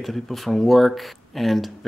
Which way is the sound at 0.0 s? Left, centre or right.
Centre.